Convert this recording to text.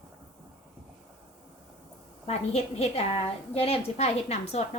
บาดนี้เฮ็ดยายแหลมสิพาเฮ็ดน้ำซอสเนาะ